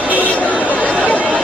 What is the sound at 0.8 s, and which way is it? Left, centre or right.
Chatter, right.